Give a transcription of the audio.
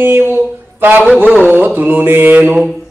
నీవు తాగుబోతును నేను.